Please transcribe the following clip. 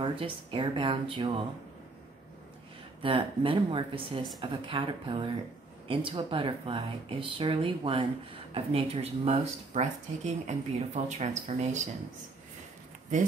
Gorgeous airbound jewel. The metamorphosis of a caterpillar into a butterfly is surely one of nature's most breathtaking and beautiful transformations. This